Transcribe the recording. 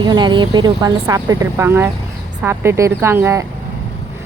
நிறைய பேர் உட்காந்து சாப்பிட்டுட்டு இருப்பாங்க, சாப்பிட்டுட்டு இருக்காங்க.